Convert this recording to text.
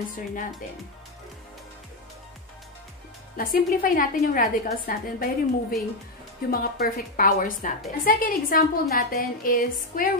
Answer natin. Na-simplify natin yung radicals natin by removing yung mga perfect powers natin. Ang second example natin is square